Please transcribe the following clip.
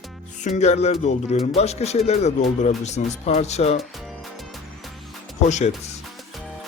süngerleri dolduruyorum. Başka şeyleri de doldurabilirsiniz. Parça poşet.